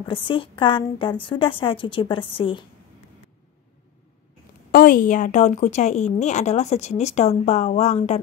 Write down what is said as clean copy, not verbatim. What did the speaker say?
Bersihkan dan sudah saya cuci bersih. Oh iya, daun kucai ini adalah sejenis daun bawang dan